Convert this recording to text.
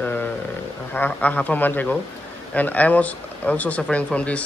a half a month ago, and I was also suffering from this.